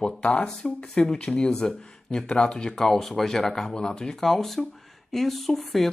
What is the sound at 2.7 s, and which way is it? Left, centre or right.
Speech, centre.